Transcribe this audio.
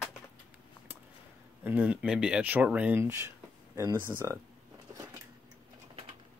And then maybe at short range, and this is a